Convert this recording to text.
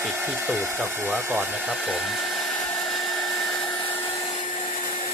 ติดที่ตูดกับหัวก่อนนะครับผม